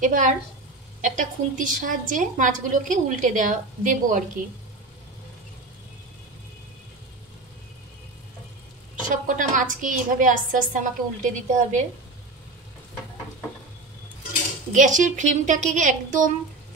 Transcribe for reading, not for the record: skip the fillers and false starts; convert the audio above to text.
এবার একটা খুন্তির সাহায্যে মাছগুলোকে উল্টে দেবো আর কি। সবকটা মাছকে এইভাবে আস্তে আস্তে আমাকে উল্টে দিতে হবে। গ্যাসের ফ্লেমটাকে একদম